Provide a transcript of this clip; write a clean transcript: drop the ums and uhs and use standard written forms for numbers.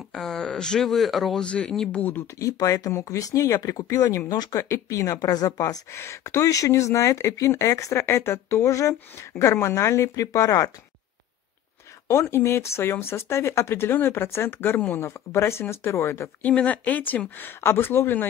Живы розы не будут. И поэтому к весне я прикупила немножко эпина про запас. Кто еще не знает, Эпин Экстра — это тоже гормональный препарат. Он имеет в своем составе определенный процент гормонов, брассиностероидов. Именно этим обусловлена